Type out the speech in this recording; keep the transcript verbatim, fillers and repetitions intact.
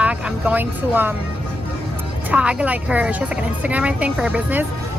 I'm going to um tag like her, she has like an Instagram, I think, for her business.